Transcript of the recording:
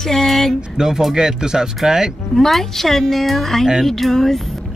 Don't forget to subscribe my channel, Ain Edruce.